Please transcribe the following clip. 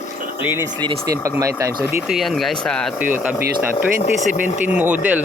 Linis-linis din pag may time. So dito yan guys sa Toyota Vios na 2017 model.